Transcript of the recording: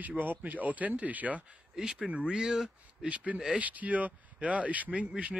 Überhaupt nicht authentisch, ja. Ich bin real, ich bin echt hier, ja, ich schmink mich nicht.